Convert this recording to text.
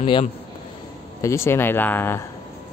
Thì chiếc xe này là.